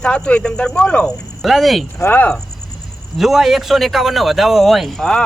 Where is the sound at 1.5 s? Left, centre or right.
Centre.